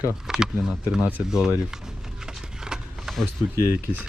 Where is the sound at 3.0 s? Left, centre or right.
Centre.